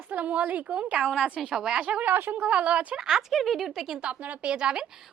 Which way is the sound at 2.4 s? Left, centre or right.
Right.